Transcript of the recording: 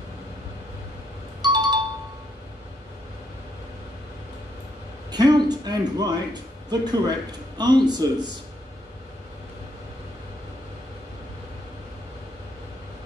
Count and write the correct answers.